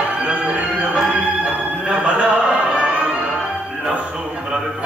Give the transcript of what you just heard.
La negra una palabra, la sombra de tu